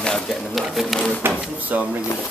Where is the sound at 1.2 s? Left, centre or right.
Right.